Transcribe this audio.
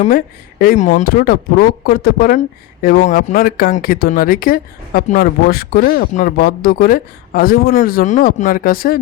এই মন্ত্রটা প্রয়োগ করতে পারেন এবং আপনার কাঙ্ক্ষিত নারীকে আপনার বশ করে, আপনার বাধ্য করে আজীবনের জন্য আপনার কাছে।